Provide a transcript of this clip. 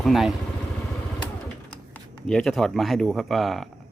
ข้างใน เดี๋ยวจะถอดมาให้ดูครับว่า